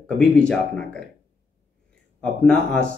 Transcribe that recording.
कभी भी जाप ना करें। अपना